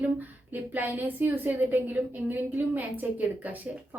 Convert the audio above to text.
Lip liners use ചെയ്തിട്ടെങ്കിലും എങ്ങനെയെങ്കിലും മാച്ചാക്കി എടുക്കുക. പക്ഷെ.